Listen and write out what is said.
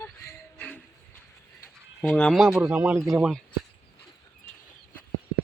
உங்கள் அம்மா அப்புறம் சமாளிக்கலாமா?